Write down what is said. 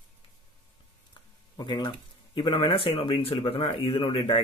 ஓகேங்களா? இப்போ நம்ம என்ன செய்யணும் அப்படின்னு சொல்லி பார்த்தோன்னா இதனுடைய